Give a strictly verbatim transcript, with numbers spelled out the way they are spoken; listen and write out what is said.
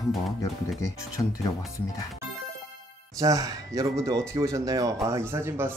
한번 여러분들에게 추천드려봤습니다. 자, 여러분들 어떻게 오셨나요? 아, 이 사진 봤을